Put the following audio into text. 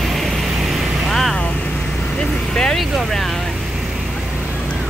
Wow, this is merry-go-round.